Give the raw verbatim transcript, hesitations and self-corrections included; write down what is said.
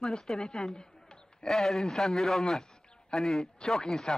Rüstem Efendi? Her insan bir olmaz. Hani çok insaf.